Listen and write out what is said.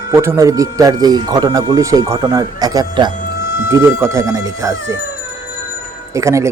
প্রথমের দিকটার যেই ঘটনাগুলি, সেই ঘটনার এক একটা দিনের কথা এখানে লেখা আছে। এখানে।